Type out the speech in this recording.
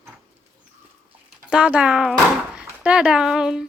Tada tada.